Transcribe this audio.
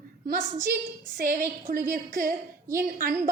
மஸ்ஜித் சேவை குழுவிற்கு என் அன்பான.